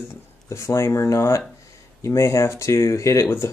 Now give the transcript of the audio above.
The flame or not. You may have to hit it with the